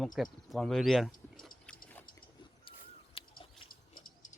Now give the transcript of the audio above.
มาเก็บก่อนไปเรียน